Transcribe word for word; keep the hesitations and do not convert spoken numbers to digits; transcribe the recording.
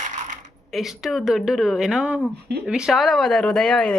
ಎಷ್ಟು ದೊಡ್ಡ ಏನೋ ವಿಶಾಲವಾದ ಹೃದಯ ಇದೆ.